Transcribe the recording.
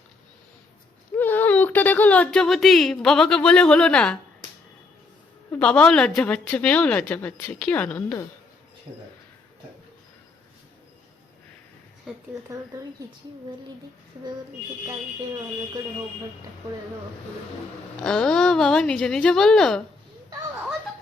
মুখটা দেখো লজ্জাবতী, বাবাকে বলে হলো না, বাবাও লজ্জা পাচ্ছে, মেয়েও লজ্জা পাচ্ছে, কি আনন্দ। সত্যি কথা বলতে আমি কিছুই বলিনি, শুধু বলেছি কালকে ভালো করে হোমওয়ার্কটা করে নেবো পুরোটা। ও বাবা নিজে নিজে বললো।